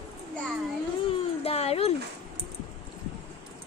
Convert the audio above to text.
দারুণ।